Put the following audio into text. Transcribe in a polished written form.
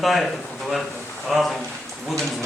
Пам'ятаєте, то давайте разом будемо.